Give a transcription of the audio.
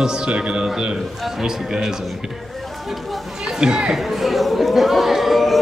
Else checking out there. Most of the guys out here.